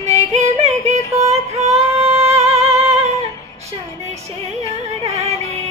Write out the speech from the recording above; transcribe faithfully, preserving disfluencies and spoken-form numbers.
মেঘে মেঘে কথা শোনে সে আড়ালে।